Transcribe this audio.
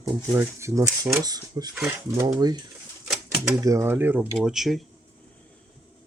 В комплекті насос ось тут новий, в ідеалі робочий.